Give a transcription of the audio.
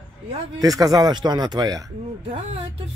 Я Ты сказала, что она твоя. Ну да, это.